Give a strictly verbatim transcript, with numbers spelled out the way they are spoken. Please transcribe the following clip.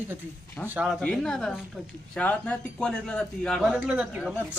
का ती शाळा? येईल ना आता. शाळेत नाही, ती कॉलेजला जाती. कॉलेजला जाते का मग?